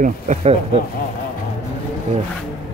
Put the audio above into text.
No. Oh.